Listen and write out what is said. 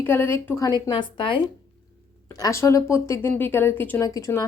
বিকালের একটুখানি নাস্তায় আসলে প্রত্যেকদিন বিকালের কিছু না কিছু।